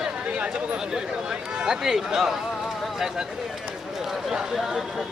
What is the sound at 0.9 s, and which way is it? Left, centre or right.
Speech, centre.